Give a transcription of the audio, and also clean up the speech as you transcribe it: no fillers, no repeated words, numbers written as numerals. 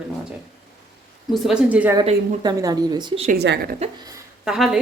নেওয়া যায়। বুঝতে পারছেন, যে জায়গাটা এই মুহূর্তে আমি দাঁড়িয়ে রয়েছি সেই জায়গাটাতে। তাহলে।